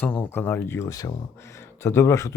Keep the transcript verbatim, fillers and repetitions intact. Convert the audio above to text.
Воно в каналі ділося воно. Це добре, що тут.